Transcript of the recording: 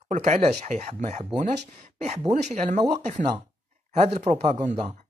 يقول لك علاش حيحب ما يحبوناش؟ ما يحبوناش على مواقفنا. هذه البروباغندا.